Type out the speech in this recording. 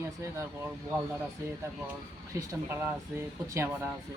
আছে, তারপর বোয়ালদার আছে, তারপর খ্রিস্টান পাড়া আছে, কচিয়াপাড়া আছে।